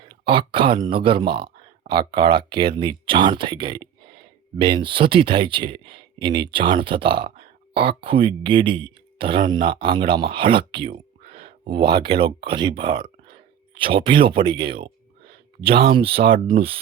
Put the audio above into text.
આખા નગરમાં આ કાળા કેરની જાણ થઈ ગઈ. બેન સતી થાય છે એની જાણ થતાં આખું ગેડી ધરણના આંગણામાં હલક્યું. વાઘેલો ગરીબળ છોપીલો પડી ગયો. જામ સાડનું.